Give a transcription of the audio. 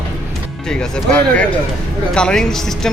ঠিক আছে, perfect. Colouring system.